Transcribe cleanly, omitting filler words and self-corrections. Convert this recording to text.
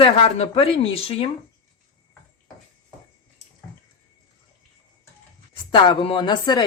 Все гарно перемішуємо. Ставимо на середню.